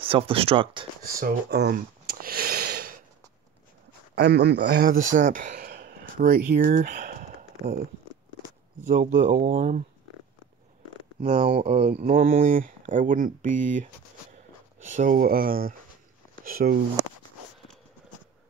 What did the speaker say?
Self-destruct. So, I have this app right here, Zelda Alarm. Now, normally I wouldn't be so.